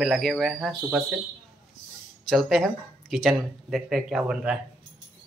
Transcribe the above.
लगे हुए हैं सुबह से। चलते हैं किचन में, देखते हैं क्या बन रहा है।